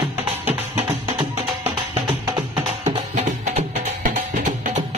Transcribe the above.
(no speech)